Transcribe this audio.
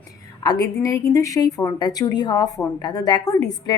আগের দিনের কিন্তু সেই ফোনটা, চুরি হওয়া ফোনটা। তো দেখো ডিসপ্লে।